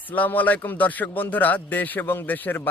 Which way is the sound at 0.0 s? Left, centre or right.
Left.